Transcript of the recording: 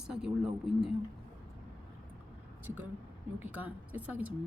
새싹이 올라오고 있네요. 지금 여기가 새싹이 정말.